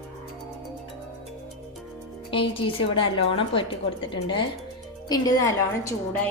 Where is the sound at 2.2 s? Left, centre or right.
Centre.